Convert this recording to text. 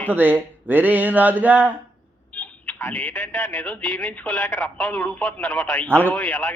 వస్తుంది, వేరే ఏం రాదుగా. వాళ్ళు ఏంటంటే ఆ నిజం జీర్ణించుకోలేక రక్తం ఉడికిపోతుంది అనమాట. అయ్యో ఎలా.